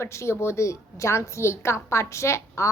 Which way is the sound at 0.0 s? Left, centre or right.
Left.